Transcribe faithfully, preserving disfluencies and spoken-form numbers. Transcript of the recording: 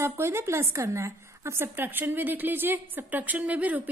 आपको इन्हें प्लस करना है। अब सब्ट्रैक्शन भी देख लीजिए, सब्ट्रैक्शन में भी रुपीज।